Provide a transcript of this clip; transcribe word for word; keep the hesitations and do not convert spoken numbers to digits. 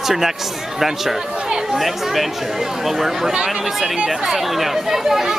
What's your next venture? Next venture. Well, we're, we're finally setting settling down.